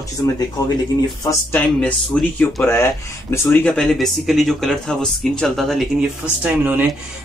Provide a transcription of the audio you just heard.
चीज़ों में देखा होगा, लेकिन ये फर्स्ट टाइम मैसूरी के ऊपर आया है। मैसूरी का पहले बेसिकली जो कलर था वो स्किन चलता था, लेकिन ये फर्स्ट टाइम इन्होंने